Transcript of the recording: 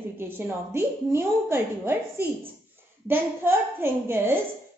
Of the new cultivar seeds. Then third thing is